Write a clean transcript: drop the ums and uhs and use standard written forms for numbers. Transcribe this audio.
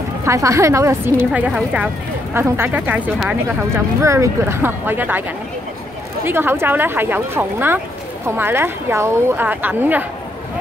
派發去紐約市免費嘅口罩。啊，同大家介紹下呢個口罩，very good 啊！我而家戴緊呢個口罩咧係有銅啦，同埋咧有銀嘅。